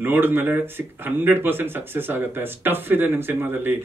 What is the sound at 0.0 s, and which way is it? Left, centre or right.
Speech, right.